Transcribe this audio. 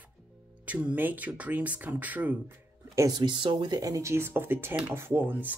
to make your dreams come true, as we saw with the energies of the Ten of Wands.